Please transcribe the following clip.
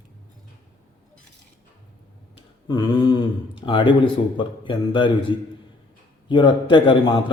അടിപൊളി, സൂപ്പർ. എന്താ രുചി! ഈ ഒരൊറ്റ കറി മാത്രം.